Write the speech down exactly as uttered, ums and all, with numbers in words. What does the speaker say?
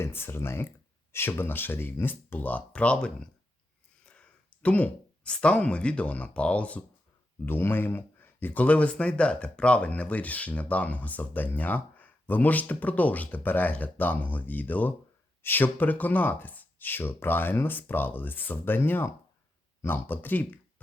Сірник, щоб наша рівність була правильною. Тому ставимо відео на паузу, думаємо, і коли ви знайдете правильне вирішення даного завдання, ви можете продовжити перегляд даного відео, щоб переконатись, що ви правильно справились з завданням. Нам потрібно.